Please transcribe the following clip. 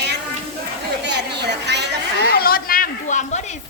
ซื้อแต่นี่ละไก่กับปลา รถน้ำท่วมบ่ได้